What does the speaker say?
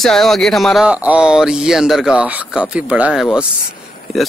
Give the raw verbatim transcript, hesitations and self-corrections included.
से आया हुआ गेट हमारा, और ये अंदर का काफी बड़ा है बॉस। इधर।